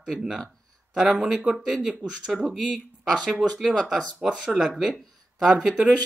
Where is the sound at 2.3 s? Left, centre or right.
Centre.